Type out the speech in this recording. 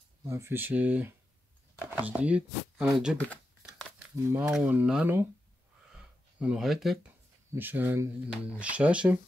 ما في شيء جديد. أنا جبت معه نانو هايتك مشان الشاشة.